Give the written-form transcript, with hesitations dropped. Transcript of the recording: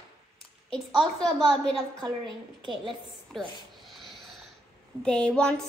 It's also about a bit of coloring. Okay, let's do it. They want